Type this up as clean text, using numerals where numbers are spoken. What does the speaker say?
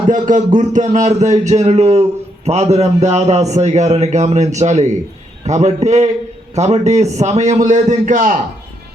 అదొక గుర్తన్నారు దైవజనులు ఫాదర్ ఎం దేవదాసయ్య గారని గమనించాలి. కాబట్టి సమయం లేదు ఇంకా.